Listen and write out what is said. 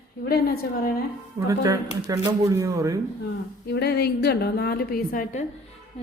ഇവിടെ എന്നാ വെച്ചാ പറയണേ? ഇവിടെ ചെണ്ടം പുഴുങ്ങിയെന്ന് പറയും. ഇവിടെ ഇത് കണ്ടോ, 4 പീസായിട്ട്.